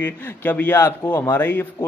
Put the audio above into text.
क्या भैया आपको हमारा ही।